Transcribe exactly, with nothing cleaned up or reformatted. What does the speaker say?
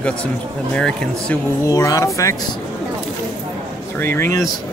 Got some American Civil War artifacts. Three ringers.